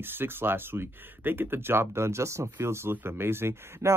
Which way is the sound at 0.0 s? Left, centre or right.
Right.